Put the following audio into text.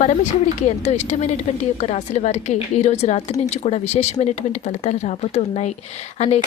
పరమశివుడికి ఎంతో ఇష్టమైనటువంటి యొక్క రాశుల వారికి ఈ రోజు రాత్రి నుంచి కూడా విశేషమైనటువంటి ఫలితాలు రాబోతూ ఉన్నాయి. అనేక